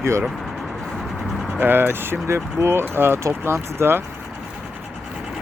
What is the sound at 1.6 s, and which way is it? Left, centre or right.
Speech, right.